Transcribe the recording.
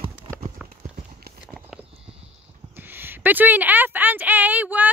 Between F and A, work.